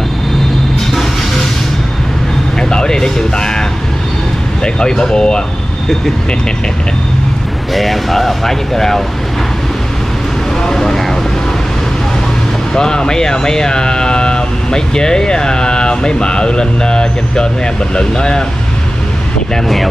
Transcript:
Ăn tỏi đi để trừ tà, để khỏi bị bỏ bùa. Để ăn phở là khoái với cái rau. Có nào có mấy chế mấy mợ lên trên kênh của em bình luận nói Việt Nam nghèo.